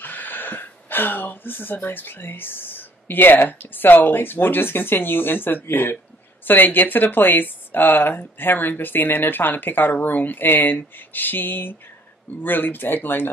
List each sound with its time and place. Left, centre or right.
0.0 s speech: left